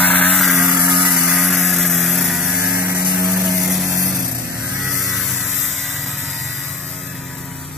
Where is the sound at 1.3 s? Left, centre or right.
Centre.